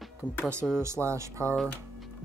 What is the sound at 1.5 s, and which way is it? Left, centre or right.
Speech, centre.